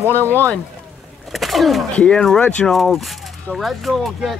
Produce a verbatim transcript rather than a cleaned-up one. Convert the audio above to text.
One and one. Kian Reginald. So Reginald will get